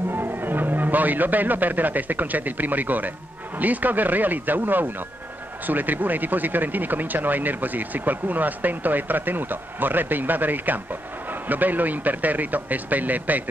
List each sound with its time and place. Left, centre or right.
0.1 s speech: right